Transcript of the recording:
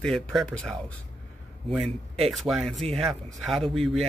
Stay at Prepper's house when X, Y, and Z happens? How do we react?